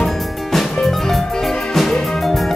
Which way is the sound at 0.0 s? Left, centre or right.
Centre.